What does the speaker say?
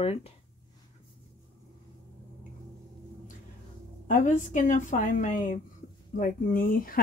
I was gonna find my like knee.